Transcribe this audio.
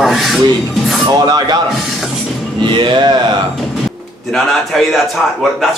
I'm weak. Oh, now I got him. Yeah. Did I not tell you that's hot? That's